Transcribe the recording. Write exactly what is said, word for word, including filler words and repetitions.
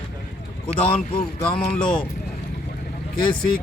ఖుదావన్పూర్ గ్రామంలో కేసీ.